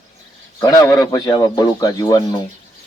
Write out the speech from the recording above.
ઘણા વર્ષ પછી આવા બળુકા જુવાનનું.